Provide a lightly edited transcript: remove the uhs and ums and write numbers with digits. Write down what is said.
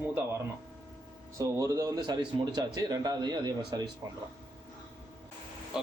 ஸ்மூத்தாக வரணும். ஸோ ஒரு இதை வந்து சர்வீஸ் முடிச்சாச்சு, ரெண்டாவதையும் அதே மாதிரி சர்வீஸ் பண்ணுறோம்.